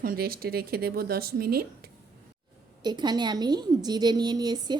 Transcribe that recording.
এখন রেস্টে রেখে দেব 10 মিনিট। এখানে আমি জিরে নিয়ে নিয়েছি।